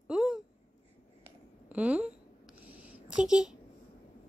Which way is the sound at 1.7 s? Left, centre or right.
Centre.